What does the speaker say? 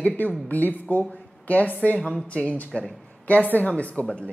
Negative belief को कैसे हम चेंज करें, कैसे हम इसको बदलें।